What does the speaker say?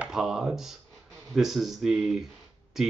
Pods. This is the